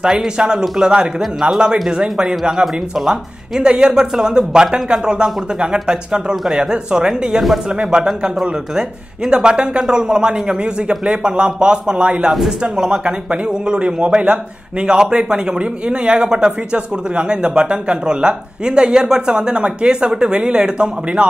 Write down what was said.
ஸ்டைலிஷான லுக்கில் தான் இருக்குது. நல்லாவே டிசைன் பண்ணியிருக்காங்க அப்படின்னு சொல்லலாம். இந்த இயர்பட்ஸ்ல வந்து பட்டன் கண்ட்ரோல் தான் கொடுத்துருக்காங்க, டச் கண்ட்ரோல் கிடையாது. ஸோ ரெண்டு இயர்பட்ஸ்லுமே பட்டன் கண்ட்ரோல் இருக்குது. இந்த பட்டன் கண்ட்ரோல் மூலமா நீங்க மியூசிக்கை ப்ளே பண்ணலாம், பாஸ் பண்ணலாம், இல்ல அசிஸ்டன்ட் மூலமா கனெக்ட் பண்ணி உங்களுடைய மொபைலை நீங்க ஆப்ரேட் பண்ணிக்க முடியும். இன்னும் ஏகப்பட்ட ஃபீச்சர்ஸ் கொடுத்துருக்காங்க இந்த பட்டன் கண்ட்ரோல்ல. இந்த இயர்பட்ஸை வந்து நம்ம கேஸை விட்டு வெளியில எடுத்தோம் அப்படின்னா